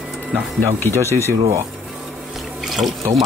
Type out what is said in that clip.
嗱，又結咗少少咯喎，好，倒埋。